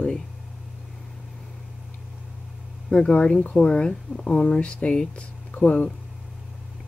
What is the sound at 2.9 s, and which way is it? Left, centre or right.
Speech, left.